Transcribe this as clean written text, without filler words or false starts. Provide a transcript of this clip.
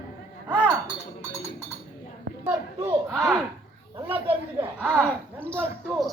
Number 2 நல்லா தெரிஞ்சுக்க. Number 2.